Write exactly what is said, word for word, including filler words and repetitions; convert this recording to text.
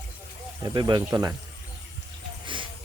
เดี๋ยวไปเบิ่งตัวนั้น